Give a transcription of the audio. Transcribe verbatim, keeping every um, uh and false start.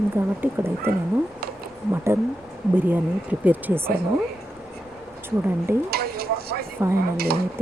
కాబట్టి ఇక్కడైతే నేను మటన్ బిర్యానీ ప్రిపేర్ చేశాను. చూడండి, ఫైనల్లీ అయితే.